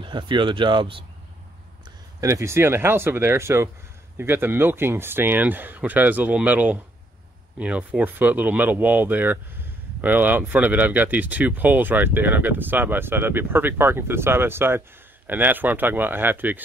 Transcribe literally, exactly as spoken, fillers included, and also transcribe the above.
A few other jobs. And if you see on the house over there, so you've got the milking stand, which has a little metal, you know, four foot little metal wall there. Well, out in front of it, I've got these two poles right there, and I've got the side-by-side. That'd be a perfect parking for the side-by-side. And that's where I'm talking about I have to